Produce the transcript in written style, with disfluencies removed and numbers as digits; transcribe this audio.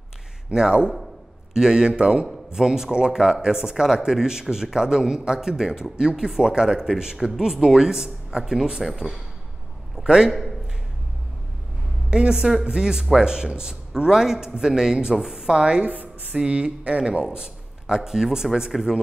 Now, e aí então, vamos colocar essas características de cada um aqui dentro. E o que for a característica dos dois aqui no centro. Ok? Answer these questions. Write the names of five sea animals. Aqui você vai escrever o